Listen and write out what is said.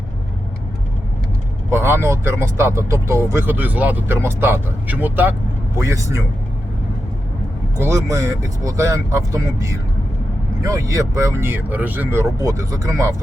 Поганого термостата, тобто виходу із ладу термостата. Чому так? Поясню. Коли ми експлуатуємо автомобіль, в нього є певні режими роботи. Зокрема,